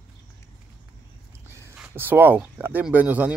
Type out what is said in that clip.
Pessoal, já demos banho nos animais.